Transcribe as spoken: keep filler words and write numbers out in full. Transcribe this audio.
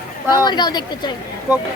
বাবার গাঁও দেখতে চাই।